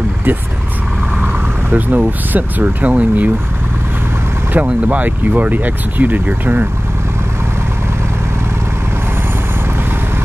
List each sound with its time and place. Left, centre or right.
1.2 s vehicle: right
2.0 s speech: right
4.6 s speech: right